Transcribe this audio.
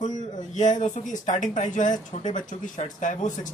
ये है दोस्तों कि स्टार्टिंग प्राइस जो है छोटे बच्चों की शर्ट्स का है वो 60।